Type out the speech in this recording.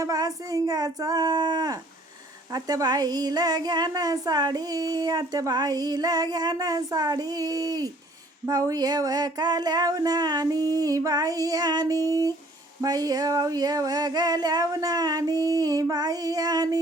बासिंगाचा. आत्या बाईला घ्यान साडी, आत्या बाईला घ्यान साडी, भाऊ येव काल्यावून आणि बाई आणि बाई, भाऊ येव गल्यावून आणि बाई आणि.